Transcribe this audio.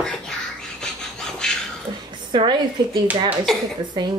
Soraya picked these out and she picked the same